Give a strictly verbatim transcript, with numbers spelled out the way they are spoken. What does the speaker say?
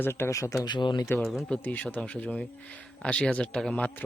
হাজার টাকা শতাংশ নিতে পারবেন, প্রতি শতাংশ জমি আশি হাজার টাকা মাত্র।